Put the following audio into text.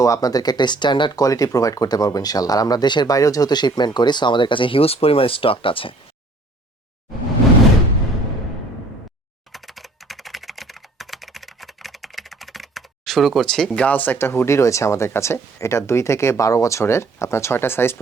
আপনাদেরকে একটা standard quality provide করতে পারবো ইনশাআল্লাহ। আর আমরা দেশের বাইরেও যেহেতু শিপমেন্ট করি, সো আমাদের কাছে হিউজ পরিমাণ স্টক আছে। শুরু করছি। গার্লস একটা হুডি রয়েছে আমাদের কাছে, এটা 2 থেকে 12 বছরের, আপনার 6টা সাইজ।